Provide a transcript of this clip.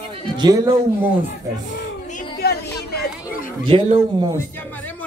Yellow Monsters. Yellow Monsters.